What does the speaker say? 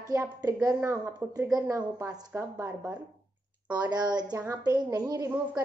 आप ट्रिगर ना हो, आपको ट्रिगर ना हो पास्ट का बार बार। और जहाँ पे नहीं रिमूव कर।